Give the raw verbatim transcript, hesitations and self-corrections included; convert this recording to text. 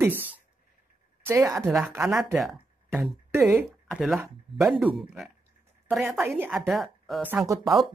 C adalah Kanada, dan D adalah Bandung. Nah, ternyata ini ada e, sangkut paut.